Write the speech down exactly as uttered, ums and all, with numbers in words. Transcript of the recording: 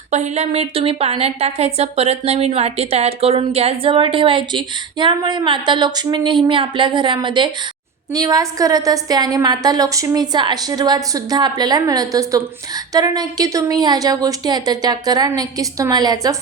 पहिलं मीठ तुम्ही पाण्यात टाकायचं, परत नवीन वाटी तयार करून गॅसजवळ ठेवायची. यामुळे माता लक्ष्मी नेहमी आपल्या घरामध्ये निवास करत असते आणि माता लक्ष्मीचा आशीर्वादसुद्धा आपल्याला मिळत असतो. तर नक्की तुम्ही ह्या ज्या गोष्टी आहेत तर त्या करा, नक्कीच तुम्हाला याचा.